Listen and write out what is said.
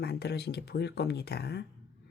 만들어진 게 보일 겁니다.